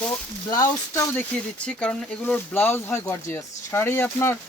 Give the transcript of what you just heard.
তো ব্লাউজটাও দেখিয়ে দিচ্ছি, কারণ এগুলোর ব্লাউজ হয় গর্জিয়াস। শাড়ি আপনার।